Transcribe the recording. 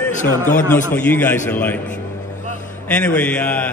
So God knows what you guys are like. Anyway,